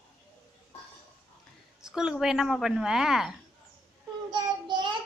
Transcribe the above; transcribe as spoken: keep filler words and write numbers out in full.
ஸ்கூலுக்கு போய் என்னம்மா பண்ணுவ?